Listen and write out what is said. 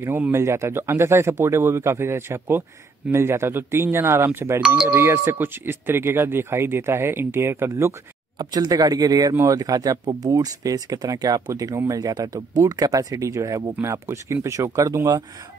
को मिल जाता है। जो अंदर साइड सपोर्ट है वो भी काफ़ी अच्छा आपको मिल जाता है। तो तीन जन आराम से बैठ जाएंगे। रियर से कुछ इस तरीके का दिखाई देता है इंटीरियर का लुक। अब चलते गाड़ी के रियर में और दिखाते हैं आपको बूट स्पेस कितना क्या आपको देखने को मिल जाता है। तो बूट कैपेसिटी जो है वो मैं आपको स्क्रीन पे शो कर दूंगा।